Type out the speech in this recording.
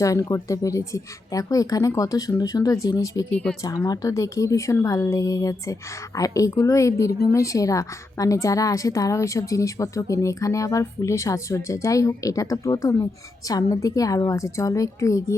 Join করতে পেরেছি। দেখো এখানে কত সুন্দর সুন্দর জিনিস বিক্রি করছে, আমার তো দেখেই ভীষণ ভালো লেগে গেছে। আর এগুলো এই বীরভূমের সেরা, মানে যারা আসে তারাও এসব জিনিসপত্র কেনে। এখানে আবার ফুলের সাজসজ্জা। যাই হোক, এটা তো প্রথমে, সামনের দিকে আরও আছে, চলো একটু এগিয়ে।